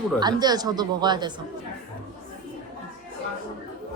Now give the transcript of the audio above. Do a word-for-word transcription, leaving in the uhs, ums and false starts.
안 돼요. 저도 먹어야 돼서.